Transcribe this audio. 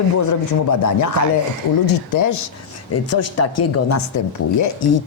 Było zrobić mu badania, ale u ludzi też coś takiego następuje i